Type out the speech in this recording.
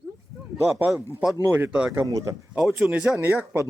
Да, под ноги-то кому-то. А оцю нельзя ніяк под.